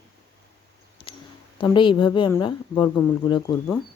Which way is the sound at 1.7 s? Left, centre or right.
Centre.